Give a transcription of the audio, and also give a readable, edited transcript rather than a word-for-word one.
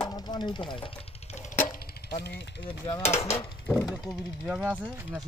পানিও তো নাই। পানি এই যে ড্রামে আছে, এই যে কবির ড্রামে আছে।